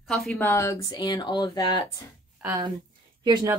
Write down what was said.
coffee mugs and all of that. Here's another